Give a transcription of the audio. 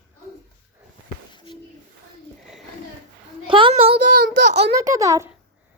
Tamam, oldu oldu, ona kadar.